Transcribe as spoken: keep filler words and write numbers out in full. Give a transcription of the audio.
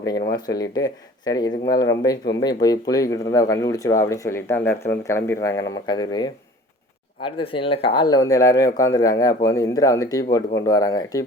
அப்படிங்கிற மாதிரி சொல்லிட்டு, சரி இதுக்கு மேலே ரொம்ப ரொம்ப போய் புழுவிக்கிட்டு இருந்தால் கண்டுபிடிச்சிருவா அப்படின்னு சொல்லிட்டு அந்த இடத்துல வந்து கிளம்பிடுறாங்க நம்ம கதிர். அடுத்த சீனில் ஹாலில் வந்து எல்லாருமே உட்காந்துருக்காங்க. அப்போ வந்து இந்திரா வந்து டீ போட்டு கொண்டு வராங்க. டீ.